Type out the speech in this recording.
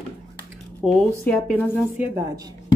Ou se é apenas ansiedade.